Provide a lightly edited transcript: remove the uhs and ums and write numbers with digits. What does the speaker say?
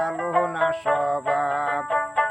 ভালো না স্বভাব।